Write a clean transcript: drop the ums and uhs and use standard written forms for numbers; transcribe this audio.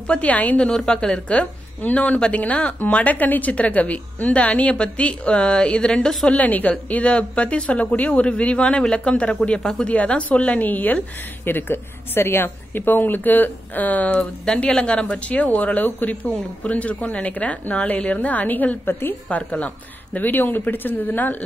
35 நூற்பாக்கள் இருக்கு. இன்னொன்னு பாத்தீங்கன்னா மடக்கணி சித்திரகவி. இந்த அணியை பத்தி இது ரெண்டும் சொல்லணிகள். இதை பத்தி சொல்லக்கூடிய ஒரு விரிவான விளக்கம் தரக்கூடிய பகுதியா தான் சொல்லணியியல் இருக்கு. சரியா? இப்போ உங்களுக்கு தண்டி அலங்காரம் பற்றிய ஓரளவு குறிப்பு உங்களுக்கு புரிஞ்சிருக்கும்னு நினைக்கிறேன். நாளையிலிருந்து அணிகள் பத்தி பார்க்கலாம். இந்த வீடியோ உங்களுக்கு பிடிச்சிருந்ததுன்னா